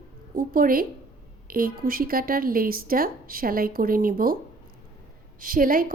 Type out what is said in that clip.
উপরে এই কুশি কাটার লেসটা সেলাই করে নিব। সেলাই।